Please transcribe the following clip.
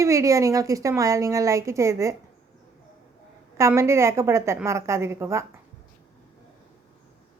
ഈ വീഡിയോ നിങ്ങൾക്കിഷ്ടമായാൽ നിങ്ങൾ ലൈക്ക് ചെയ്ത് കമൻറ്റ് രേഖപ്പെടുത്താൻ മറക്കാതിരിക്കുക.